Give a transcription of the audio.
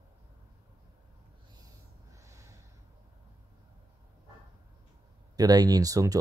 Từ đây nhìn xuống chỗ.